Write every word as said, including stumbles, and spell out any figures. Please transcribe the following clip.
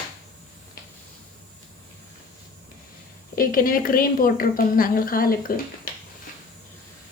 ஏற்கனவே க்ரீம் போட்டிருப்போம் நாங்கள் காலுக்கு.